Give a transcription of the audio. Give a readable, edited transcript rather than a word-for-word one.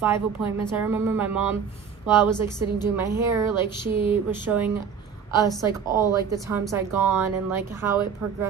5 appointments. I remember my mom, while I was like sitting doing my hair, like she was showing us like all like the times I'd gone and like how it progressed.